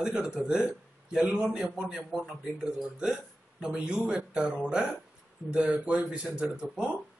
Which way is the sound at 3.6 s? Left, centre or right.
Centre.